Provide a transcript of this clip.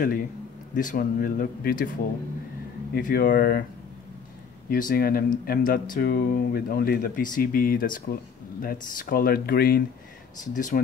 This one will look beautiful if you're using an M.2 with only the PCB that's colored green. So this one.